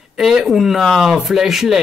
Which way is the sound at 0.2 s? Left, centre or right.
Centre.